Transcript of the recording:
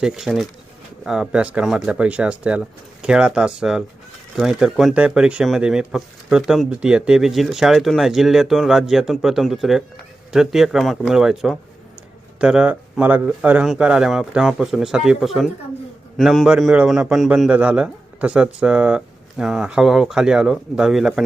शैक्षणिक अभ्यासक्रमातल्या परीक्षा असतील, खेळात असेल किंवा इतर कोणत्याही परीक्षेमध्ये मी फक्त प्रथम, द्वितीय, ते बी शाळेतून नाही, जिल्ह्यातून, राज्यातून प्रथम, दुसरे, तृतीय क्रमांक मिळवायचो. तर मला अहंकार आल्यामुळे तेव्हापासून सातवीपासून नंबर मिळवणं पण बंद झालं. तसंच हळूहळू खाली आलो दहावीला पण.